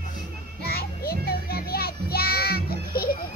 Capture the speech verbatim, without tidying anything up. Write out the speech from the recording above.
Nah, itu kali aja.